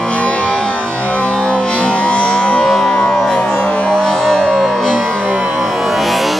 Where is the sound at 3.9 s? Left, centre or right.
Centre.